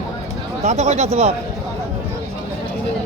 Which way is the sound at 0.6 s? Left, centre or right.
Right.